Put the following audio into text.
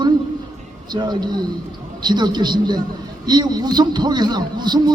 저기 기독교신데 이 웃음폭에서 웃음으로.